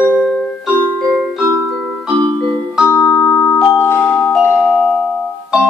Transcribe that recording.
(no speech)